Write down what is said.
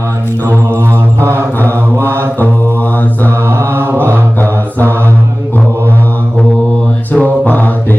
Bhagavato sāvakasaṅgho, ujupaṭipanno